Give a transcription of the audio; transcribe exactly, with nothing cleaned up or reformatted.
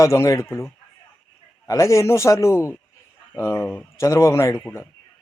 దొంగ ఏడుపులు. అలాగే ఎన్నోసార్లు చంద్రబాబు నాయుడు కూడా.